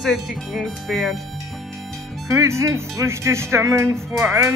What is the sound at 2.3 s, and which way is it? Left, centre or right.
Speech, right.